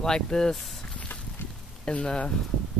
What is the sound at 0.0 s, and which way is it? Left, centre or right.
Speech, centre.